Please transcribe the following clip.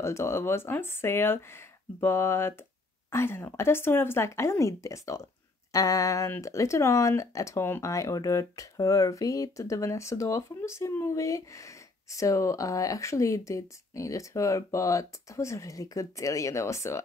Doll was on sale, but I don't know. At the store, I was like, I don't need this doll. And later on at home, I ordered her with the Vanessa doll from the same movie. So I actually did need her, but that was a really good deal, you know, so.